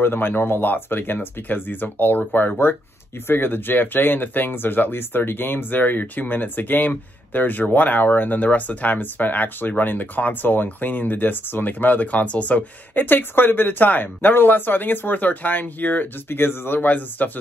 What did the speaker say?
Than my normal lots, but again, that's because these have all required work. You figure the JFJ into things, there's at least 30 games there, you're 2 minutes a game, there's your 1 hour, and then the rest of the time is spent actually running the console and cleaning the discs when they come out of the console, so it takes quite a bit of time. Nevertheless, so I think it's worth our time here, just because otherwise this stuff just